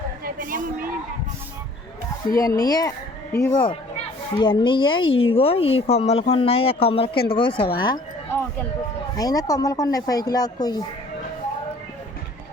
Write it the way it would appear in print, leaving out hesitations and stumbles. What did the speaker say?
ఇవన్నీ ఇగో, ఇవన్నీ ఇగో ఈ కొమ్మలకు ఉన్నాయి. ఆ కొమ్మల కింద కోసావా? అయినా కొమ్మలకు ఉన్నాయి, పైకి లాక్కోయి.